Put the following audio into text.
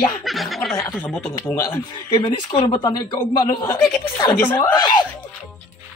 Kwarta ato sa butong nga tunga lang. Kay manisko na ba tanay kaugma no? Okay, kay pista lagi sa.